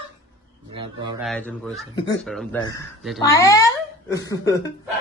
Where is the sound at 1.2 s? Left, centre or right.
Centre.